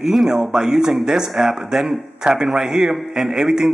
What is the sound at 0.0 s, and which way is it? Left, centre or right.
A man's voice, centre.